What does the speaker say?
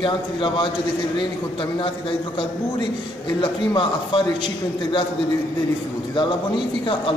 Impianti di lavaggio dei terreni contaminati da idrocarburi e la prima a fare il ciclo integrato dei rifiuti, dalla bonifica al